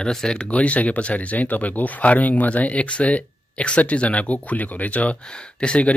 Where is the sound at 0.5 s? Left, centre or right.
Left.